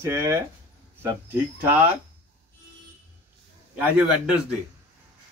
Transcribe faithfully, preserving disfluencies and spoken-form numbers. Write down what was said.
છે? સબ ઠીક ઠાક? આજે વેડનેસડે.